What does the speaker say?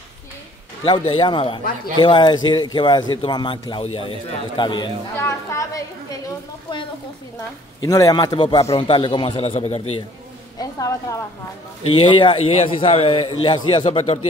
Sí. Claudia llama, va. ¿Qué va a decir tu mamá Claudia de esto que está viendo? Ya sabe que yo no puedo cocinar. ¿Y no le llamaste vos para preguntarle cómo hacer la sopa de tortilla? Estaba trabajando. Y ella sí sabe, le hacía sopa de tortilla.